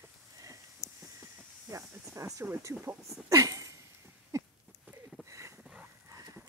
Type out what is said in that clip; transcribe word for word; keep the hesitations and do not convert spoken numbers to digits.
Yeah, it's faster with two poles.